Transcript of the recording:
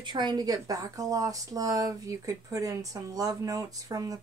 Trying to get back a lost love, you could put in some love notes from the